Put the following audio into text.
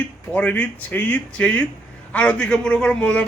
পরের ঈদ, সেই ঈদ, সেই ঈদ, আর ওদিকে মনে করো মজা।